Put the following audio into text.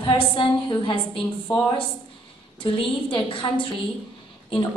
Person who has been forced to leave their country in